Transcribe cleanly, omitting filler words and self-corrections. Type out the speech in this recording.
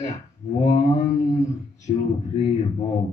One, two, three, four.